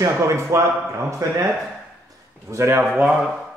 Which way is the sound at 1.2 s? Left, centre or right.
Right.